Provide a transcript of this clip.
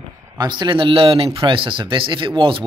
I'm still in the learning process of this. If it was